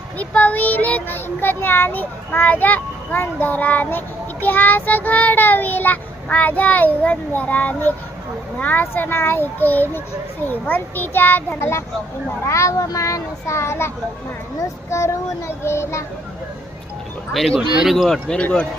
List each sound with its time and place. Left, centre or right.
0.2 s child singing: left
8.6 s a child's voice: left
12.5 s a child's voice: left
14.8 s child singing: left
17.3 s speech: centre